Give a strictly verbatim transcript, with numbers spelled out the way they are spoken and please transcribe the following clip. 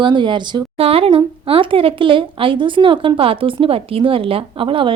എന്ന് വിചാരിച്ചു. കാരണം ആ തിരക്കിൽ ഐദൂസിനെ നോക്കാൻ പാത്തൂസിന് പറ്റിയെന്ന് വരില്ല. അവൾ അവൾ.